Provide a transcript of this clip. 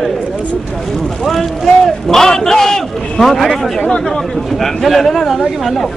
हाँ, ले लेना दादा की।